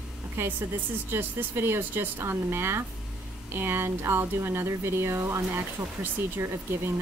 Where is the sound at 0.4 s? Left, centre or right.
Right.